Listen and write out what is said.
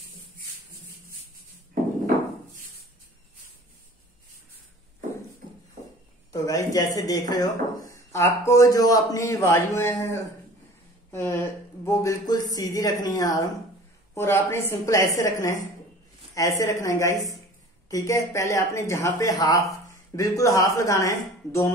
तो गाइस जैसे देख रहे हो, आपको जो अपनी बाजू है वो बिल्कुल सीधी रखनी है आर्म, और आपने सिंपल ऐसे रखना है, ऐसे रखना है गाइस, ठीक है। पहले आपने जहां पे हाफ, बिल्कुल हाफ लगाना है दोनों।